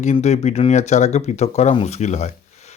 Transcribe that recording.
কিন্তু এই পিটুনিয়ার চারাকে পৃথক করা মুশকিল হয়।